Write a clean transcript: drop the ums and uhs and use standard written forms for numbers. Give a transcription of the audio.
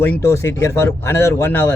Going to sit here for another 1 hour.